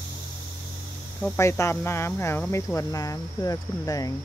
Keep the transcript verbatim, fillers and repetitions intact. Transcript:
เขาไปตามน้ำค่ะเขาไม่ทวนน้ำเพื่อทุ่นแรง